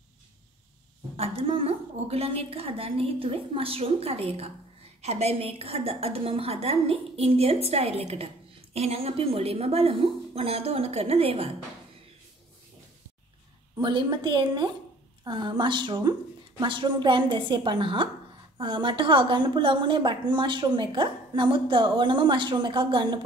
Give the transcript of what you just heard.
අද මම ඕගොල්ලන් එක්ක හදන්න හිතුවේ මෂ්රූම් කරි එකක්. හැබැයි මේක අද මම හදන්නේ ඉන්දියන් ස්ටයිල් එකට. එහෙනම් අපි මුලින්ම බලමු මොනවද ඕන කරන දේවල්. මුලින්ම තියෙන්නේ mushroom. Mushroom gram 250ක්. මට හොයාගන්න පුළුවන් වුණේ බටන් මෂ්රූම් එක. නමුත් ඕනම මෂ්රූම් එකක් ගන්න.